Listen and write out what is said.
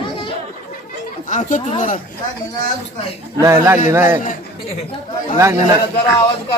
नाही लागली, नाही लागली नाही. जरा आवाज.